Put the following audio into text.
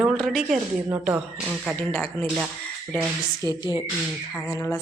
Already കരുതിയിരുന്നു കേട്ടോ, കടി ഉണ്ടാക്കണില്ല, ഇവിടെ ബിസ്ക്കറ്റ് അങ്ങനെയുള്ള.